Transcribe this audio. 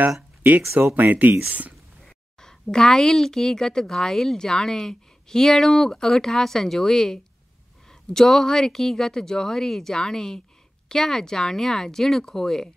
135। घायल की गत घायल जाणे, हियड़ों अगठा संजोए। जौहर की गत जौहरी जाणे, क्या जाण्या जिण खोए।